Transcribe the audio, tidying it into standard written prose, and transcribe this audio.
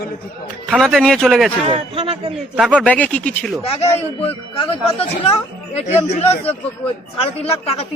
থানাতে নিয়ে চলে গেছে ব্যাগ। তারপর ব্যাগে কি কি ছিল? ব্যাগে কাগজপত্র ছিল, এটিএম ছিল, 3.5 লাখ টাকা।